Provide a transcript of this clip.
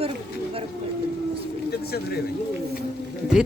50 гривень.